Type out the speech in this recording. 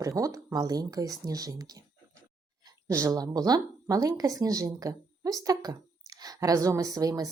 Пригод маленької сніжинки. Жила була маленька сніжинка, ось така. Разом із своїми